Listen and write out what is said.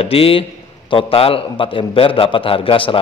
Jadi total 4 ember dapat harga